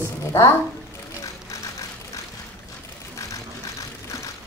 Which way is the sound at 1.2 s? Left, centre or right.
Left.